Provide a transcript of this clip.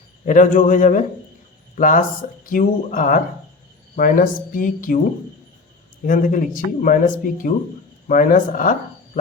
এটাও যোগ হয়ে যাবে, plus Q R minus P Q, এখান থেকে লিখছি minus P Q minus R।